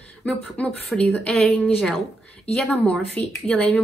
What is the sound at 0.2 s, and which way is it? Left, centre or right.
Speech, centre.